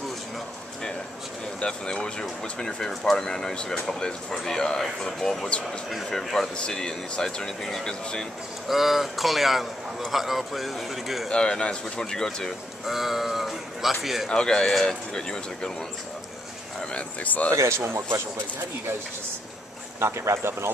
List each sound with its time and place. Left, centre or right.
1.6 s a man's voice: centre
8.6 s a man's voice: centre
11.2 s speech: centre
12.8 s a man's voice: centre
14.3 s speech: centre
16.9 s speech: left
17.5 s speech: right
20.0 s speech: right